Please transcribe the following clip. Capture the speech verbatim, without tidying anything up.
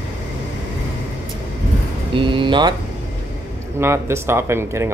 Not, not this stop I'm getting.